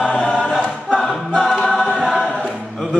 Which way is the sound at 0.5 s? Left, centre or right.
Centre.